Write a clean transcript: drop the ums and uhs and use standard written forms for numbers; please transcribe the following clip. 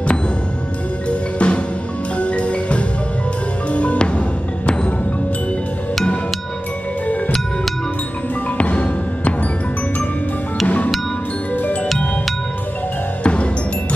(no speech)